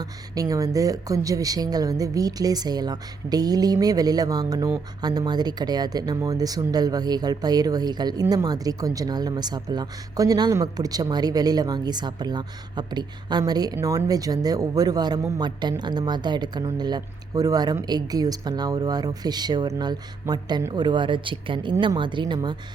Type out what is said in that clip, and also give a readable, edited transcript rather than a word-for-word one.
நீங்கள் வந்து கொஞ்சம் விஷயங்கள் வந்து வீட்டிலே செய்யலாம். டெய்லியுமே வெளியில் வாங்கணும் அந்த மாதிரி கிடையாது. நம்ம வந்து சுண்டல் வகைகள், பயிறு வகைகள் இந்த மாதிரி கொஞ்ச நாள் நம்ம சாப்பிட்லாம். கொஞ்ச நாள் நமக்கு பிடிச்ச மாதிரி வெளியில் வாங்கி சாப்பிட்லாம். அப்படி அது மாதிரி நான்வெஜ் வந்து ஒவ்வொரு வாரமும் மட்டன் அந்த மாதிரி தான் எடுக்கணும்னு இல்லை. ஒரு வாரம் எக்கு யூஸ் பண்ணலாம், ஒரு வாரம் ஃபிஷ்ஷு, ஒரு நாள் மட்டன், ஒரு வாரம் சிக்கன், இந்த மாதிரி நம்ம.